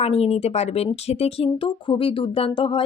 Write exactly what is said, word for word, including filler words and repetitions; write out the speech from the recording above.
বানিয়ে নিতে পারবেন। খেতে কিন্তু খুবই দুর্দান্ত হয়।